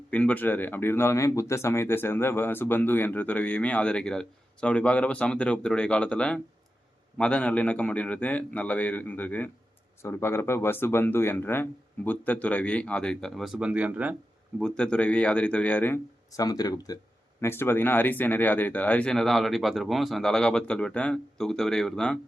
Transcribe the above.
பின்பற்றுறாரு. அப்படி இருந்தாலுமே புத்த சமயத்தை சேர்ந்த வசுபந்து என்ற துறவியுமே ஆதரிக்கிறார். ஸோ அப்படி பார்க்குறப்ப சமுத்திரகுப்தருடைய காலத்தில் மத நல்லிணக்கம் அப்படின்றது நல்லாவே இருந்திருக்கு. ஸோ அப்படி பார்க்குறப்ப வசுபந்து என்ற புத்த துறவியை ஆதரித்தார். வசுபந்து என்ற புத்த துறவியை ஆதரித்தவர் யார்? சமுத்திரகுப்தர். நெக்ஸ்ட் பார்த்தீங்கன்னா அரிசேனரை ஆதரித்தார். அரிசேனர் தான் ஆல்ரெடி பார்த்துருப்போம். ஸோ அந்த அலகாபாத் கல்வெட்டை தொகுத்தவரே இவர் தான்.